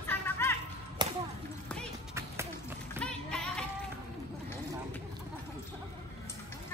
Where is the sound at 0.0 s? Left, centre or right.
Centre.